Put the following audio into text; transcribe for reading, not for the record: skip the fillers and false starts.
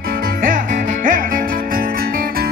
¡Ea! ¡Ea!